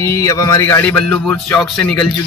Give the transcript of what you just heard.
अब हमारी गाड़ी बल्लूपुर चौक से निकल चुकी।